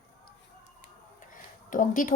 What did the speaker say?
तो अगदी.